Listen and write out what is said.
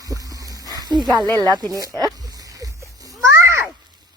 มีการเล่นแล้วทีนี้